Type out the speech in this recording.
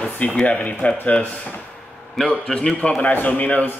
Let's see if we have any pep tests. Nope, just new pump and isoaminos.